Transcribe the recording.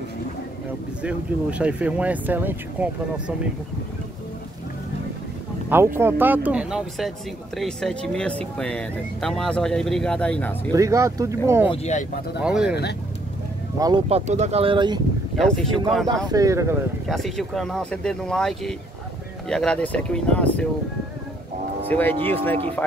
É o bezerro de luxo aí, fez uma excelente compra, nosso amigo. Ah, o contato? É 97537650. Tá mais hoje aí, obrigado aí, Inácio. Obrigado, tudo de bom. Um bom dia aí pra toda a galera, né? Um alô pra toda a galera aí. É o final da feira, galera. Quem assistiu o canal, você dê um like e agradecer aqui o Inácio, seu Edilson, né, que faz.